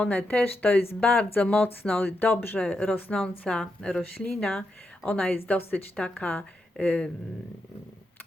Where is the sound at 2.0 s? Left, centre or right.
Left.